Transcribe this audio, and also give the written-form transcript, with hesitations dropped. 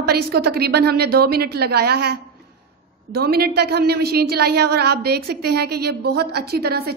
पर इसको तकरीबन हमने 2 मिनट लगाया है। 2 मिनट तक हमने मशीन चलाई है और आप देख सकते हैं कि ये बहुत अच्छी तरह से।